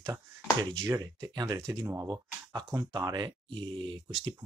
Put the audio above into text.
Le rigirerete e andrete di nuovo a contare questi punti.